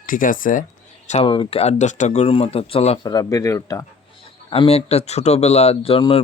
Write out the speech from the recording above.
ঠিক আছে, স্বাভাবিক 8-10টা গরুর মতো চলাফেরা, বেড়ে ওঠা। আমি একটা ছোটোবেলা জন্মের।